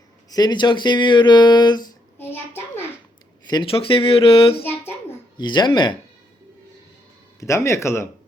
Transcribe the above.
Seni çok seviyoruz. Ben yapacağım mı? Seni çok seviyoruz. Yapacak mı? Yiyecek mi? Bir daha mı yakalım?